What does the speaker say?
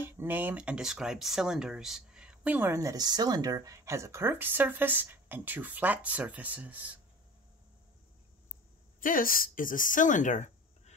Name and describe cylinders. We learn that a cylinder has a curved surface and two flat surfaces. This is a cylinder.